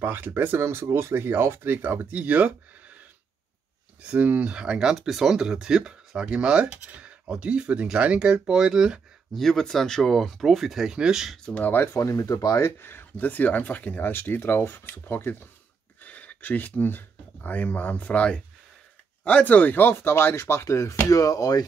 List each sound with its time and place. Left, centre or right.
0.0 s speech: right
4.0 s speech: right; by 9.0 s centre
9.3 s speech: centre
11.4 s speech: left
11.9 s speech: left
12.5 s speech: left
13.1 s speech: left
16.0 s speech: left
21.1 s speech: left